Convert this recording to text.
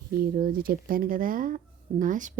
ఈరోజు చెప్పాను కదా, నా.